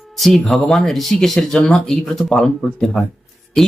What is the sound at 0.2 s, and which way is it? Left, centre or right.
Speech, centre.